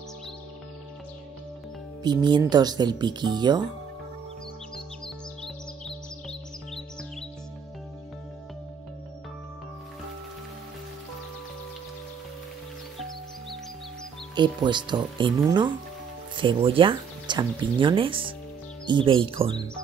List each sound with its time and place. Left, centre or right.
2.0 s speech: centre
4.7 s music: centre
14.3 s speech: centre